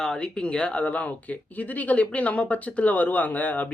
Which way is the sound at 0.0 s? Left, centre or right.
Centre.